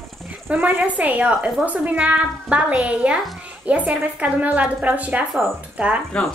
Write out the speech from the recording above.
Mamãe, já sei, ó. Eu vou subir na baleia e a senhora vai ficar do meu lado pra eu tirar foto, tá? Pronto.